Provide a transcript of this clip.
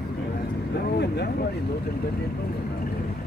No, funny looking, but they build them that way.